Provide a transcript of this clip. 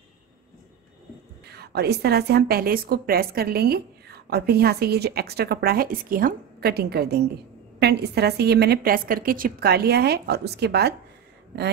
और इस तरह से हम पहले इसको प्रेस कर लेंगे और फिर यहाँ से ये जो एक्स्ट्रा कपड़ा है इसकी हम कटिंग कर देंगे। फ्रेंड, इस तरह से ये मैंने प्रेस करके चिपका लिया है और उसके बाद।